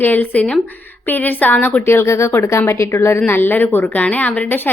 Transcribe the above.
ഗേൾസിനും periods ആവുന്ന കുട്ടികൾക്കൊക്കെ കൊടുക്കാൻ പറ്റിയിട്ടുള്ള ഒരു നല്ലൊരു കുറുക്കാണ്. അവരുടെ